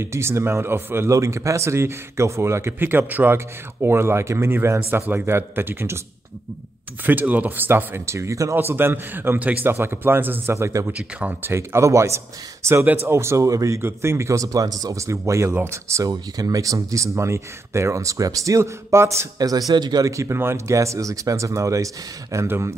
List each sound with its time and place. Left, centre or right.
0.0 s speech: right
1.1 s speech: right
7.1 s speech: right
8.5 s speech: right
10.5 s speech: right
12.8 s speech: right
13.7 s speech: right
16.1 s speech: right
19.3 s a man's voice: right
19.7 s speech: right
20.1 s speech: right